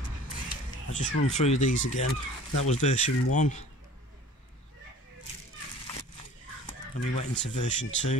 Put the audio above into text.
I'll just run through these again. That was version 1. And we went into version 2.